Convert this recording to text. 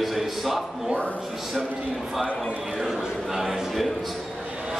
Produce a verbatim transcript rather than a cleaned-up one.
Is a sophomore. She's seventeen and five on the year with nine pins.